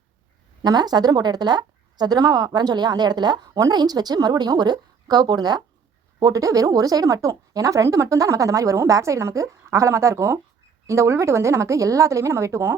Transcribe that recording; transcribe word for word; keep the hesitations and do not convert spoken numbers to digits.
நம்ம சதுரம் போட்ட இடத்துல, சதுரமாக வரைஞ்சோம் இல்லையா, அந்த இடத்துல ஒன்றரை இன்ச் வச்சு மறுபடியும் ஒரு கர்வ் போடுங்க. போட்டுட்டு வெறும் ஒரு சைடு மட்டும், ஏன்னா ஃப்ரண்ட் மட்டும் தான் நமக்கு அந்த மாதிரி வரும், பேக் சைடு நமக்கு அகலமாக தான் இருக்கும். இந்த உள்வெட்டு வந்து நமக்கு எல்லாத்துலேயுமே நம்ம வெட்டுவோம்.